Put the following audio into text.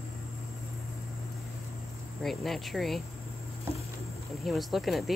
Right in that tree. And he was looking at